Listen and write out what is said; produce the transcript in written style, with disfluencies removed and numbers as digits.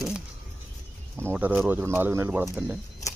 120 రోజులు, 4 నెలలు పడుతుందండి.